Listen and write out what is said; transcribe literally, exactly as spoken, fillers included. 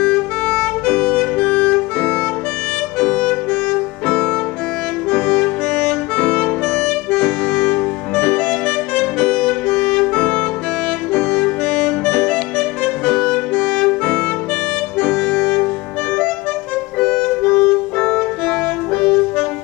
(no speech)